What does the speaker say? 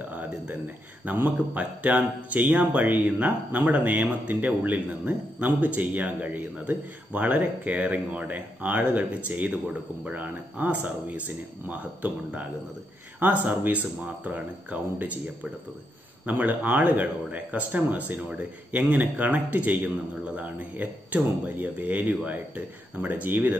ആദ്യം തന്നെ നമുക്ക് ചെയ്യാൻ കഴിയുന്ന നമ്മുടെ നിയമത്തിന്റെ ഉള്ളിൽ നിന്ന് നമുക്ക് ചെയ്യാൻ കഴിയുന്നത് വളരെ കെയറിങ്ങോടെ ആളുകൾക്ക് ചെയ്തു കൊടുക്കുമ്പോഴാണ് ആ സർവീസിന് മഹത്വമുണ്ടാകുന്നത്. ആ സർവീസ് മാത്രമാണ് കൗണ്ട് ചെയ്യപ്പെടുന്നത്. നമ്മൾ ആളുകളോട്, കസ്റ്റമേഴ്സിനോട് എങ്ങനെ കണക്ട് ചെയ്യുന്നെന്നുള്ളതാണ് ഏറ്റവും വലിയ വാല്യൂ ആയിട്ട് നമ്മുടെ ജീവിതത്തിൽ.